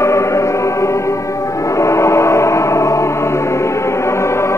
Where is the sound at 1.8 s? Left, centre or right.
Left.